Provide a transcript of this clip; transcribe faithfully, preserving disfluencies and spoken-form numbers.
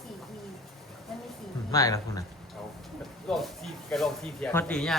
สี่ทีมันมีสี่ อืมไม่แล้วคุณนะ เอา ลองซีกระลองซีเทีย ฮอตดีย่า